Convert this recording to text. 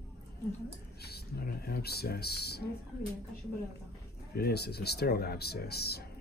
It's not an abscess. If it is, it's a sterile abscess.